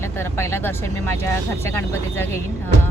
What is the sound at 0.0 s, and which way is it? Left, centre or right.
Speech, centre.